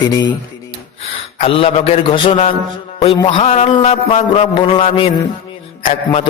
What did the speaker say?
তিনি আল্লাহ পাকের ঘোষণা, ওই মহান আল্লাহ পাক রব্বুল আলামিন একমাত্র।